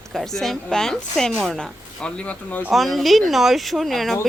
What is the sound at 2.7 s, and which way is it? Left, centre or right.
Speech, centre.